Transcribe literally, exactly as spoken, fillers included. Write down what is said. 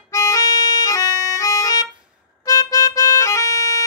(no speech)